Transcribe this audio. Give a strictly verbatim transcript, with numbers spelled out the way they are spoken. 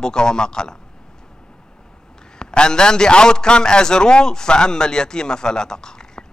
وَمَا قَلَى. And then the outcome as a rule, فَأَمَّا الْيَتِيمَ فَلَا تَقْهَرْ.